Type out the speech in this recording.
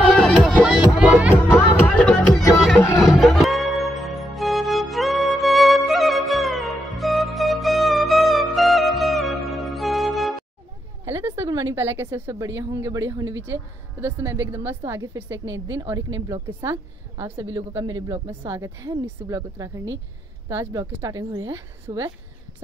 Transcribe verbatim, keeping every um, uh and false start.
Hello दोस्तों, good morning. पहला कैसे सब बढ़िया होंगे, बढ़िया होने भी चाहिए। तो दोस्तों मैं भी एकदम मस्त हूँ। आगे फिर से एक नए दिन और एक नए ब्लॉग के साथ आप सभी लोगों का मेरे ब्लॉग में स्वागत है, निशु ब्लॉग उत्तराखंडी। तो आज ब्लॉग की स्टार्टिंग हो रही है सुबह।